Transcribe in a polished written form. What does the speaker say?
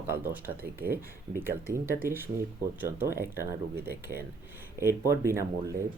সকাল 10টা থেকে বিকাল 3টা 30 মিনিট পর্যন্ত একটানা রোগী দেখেন। এরপর বিনামূল্যে।